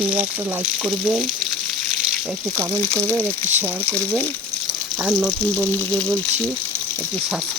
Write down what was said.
একটা লাইক করবেন, একটু কমেন্ট করবেন, একটু শেয়ার করবেন। আর নতুন বন্ধুদের বলছি একটু সাবস্ক্রাইব।